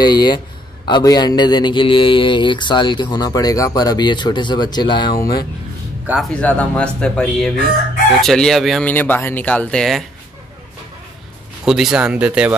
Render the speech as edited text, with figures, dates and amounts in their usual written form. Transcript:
ये अब ये अंडे देने के लिए ये 1 साल के होना पड़ेगा, पर अभी ये छोटे से बच्चे लाया हूँ मैं, काफ़ी ज़्यादा मस्त है पर ये भी। तो चलिए अभी हम इन्हें बाहर निकालते हैं, खुद ही से आन देते हैं।